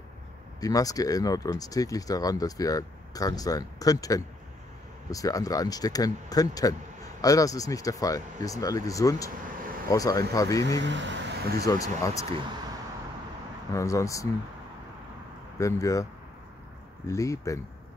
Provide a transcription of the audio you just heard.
Die Maske erinnert uns täglich daran, dass wir krank sein könnten, dass wir andere anstecken könnten. All das ist nicht der Fall. Wir sind alle gesund, außer ein paar wenigen, und die sollen zum Arzt gehen. Und ansonsten werden wir leben.